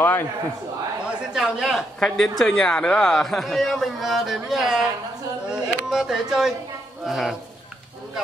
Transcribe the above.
Anh. Xin chào nhá. Khách đến chơi nhà nữa à? Đây mình đến nhà em Thế chơi.